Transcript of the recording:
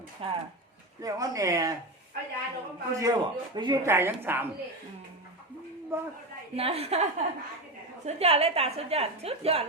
ค่ะ เรียกว่าแหน่ บ่เชื่อบ่ไปเชื่อใจยังสาม นะ สุดยอดเลยตาสุดยอดสุดยอด